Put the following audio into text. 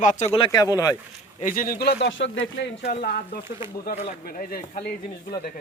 বাচ্চাগুলো কেমন হয় এই জিনিসগুলো দর্শক দেখলে ইনশাআল্লাহ আর দর্শকের বোঝানো লাগবে না। এই যে খালি এই জিনিসগুলো দেখেন।